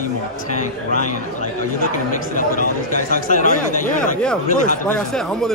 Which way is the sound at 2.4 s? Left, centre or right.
Left.